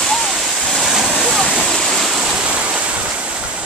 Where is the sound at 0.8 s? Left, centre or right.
Centre.